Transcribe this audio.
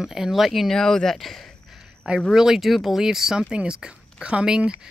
And let you know that I really do believe something is coming.